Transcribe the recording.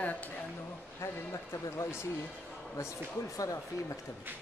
لأنه هذه المكتبة الرئيسية، بس في كل فرع في مكتبة.